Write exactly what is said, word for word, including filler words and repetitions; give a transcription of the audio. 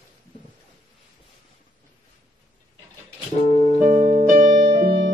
(no speech)